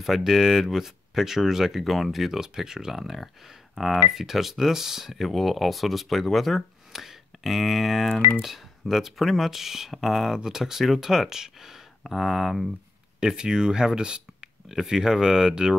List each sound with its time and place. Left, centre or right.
0.0 s speech: centre
1.9 s speech: centre
13.4 s speech: centre